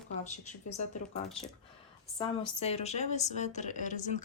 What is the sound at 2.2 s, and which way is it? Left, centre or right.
A woman's voice, centre.